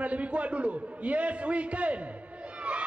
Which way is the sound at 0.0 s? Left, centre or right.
Right.